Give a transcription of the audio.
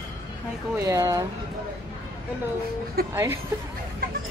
Hi, Kuya. Hello. Ay.